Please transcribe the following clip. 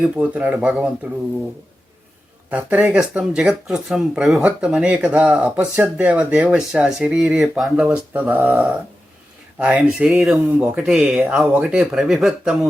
పోతున్నాడు భగవంతుడు. తత్రేకస్థం జగత్కృత్స్నం ప్రవిభక్తమనేకధా అపశ్యద్దేవ దేవస్య శరీరే పాండవస్తదా. ఆయన శరీరం ఒకటే, ఆ ఒకటే ప్రవిభక్తము.